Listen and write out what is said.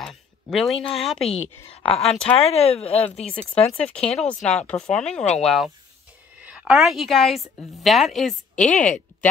Really not happy. I'm tired of these expensive candles not performing real well. All right, you guys, that is it.